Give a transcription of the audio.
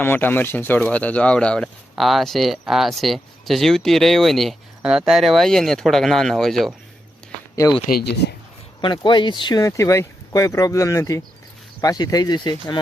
મોટા મરચીને છોડવા હતા, જો આવડા આવડા. આ છે, આ છે, જે જીવતી રહી હોય ને. અને અત્યારે વાવીએ ને થોડાક નાના હોય, જો એવું થઈ ગયું છે. પણ કોઈ ઇસ્યુ નથી ભાઈ, કોઈ પ્રોબ્લેમ નથી, પાછી થઈ જશે એમાં.